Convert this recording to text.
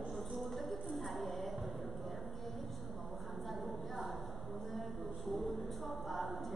또 좋은 뜻깊은 자리에 또 이렇게 함께 해주셔서 너무 감사드리고요. 오늘 또 좋은 추억과.